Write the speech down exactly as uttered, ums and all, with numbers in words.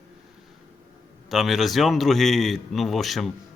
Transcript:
Там і розйом другий, ну, в общем,